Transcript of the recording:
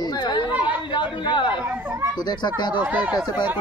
तो देख सकते हैं दोस्तों कैसे पैर को।